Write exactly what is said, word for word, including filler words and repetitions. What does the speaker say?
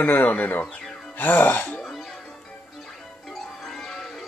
No, no, no, no.